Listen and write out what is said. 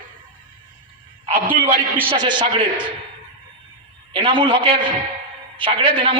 আব্দুল বারিক বিশ্বাসের সাগরেদ, এনামুল হকের সাগরেদ, এনামুল।